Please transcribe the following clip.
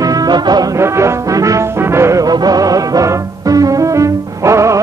Να πάνε πια στιγμή σου με ομάδα.